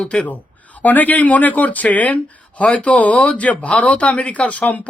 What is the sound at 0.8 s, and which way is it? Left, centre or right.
Speech, left.